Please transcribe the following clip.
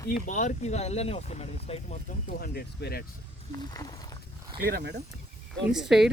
ఈ బార్కి ఇది అలానే వస్తుంది మేడం. ఈ స్ట్రైట్ మొత్తం 200 స్క్వేర్ యార్డ్స్. క్లియరా మేడం? ఈ స్ట్రైట్.